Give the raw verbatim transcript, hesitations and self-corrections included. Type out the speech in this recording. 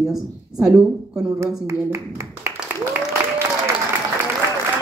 Salud con un ron sin hielo.